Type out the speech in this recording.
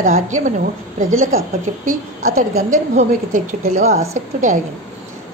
రాజ్యమును ప్రజలకు అప్పచెప్పి అతడు గంగను భూమికి తెచ్చుటలో ఆసక్తుడాయను.